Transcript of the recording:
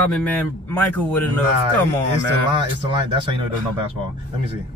Man, Michael would enough. Nah, come on, man. It's the line. It's the line. That's how you know he doesn't know basketball. Let me see.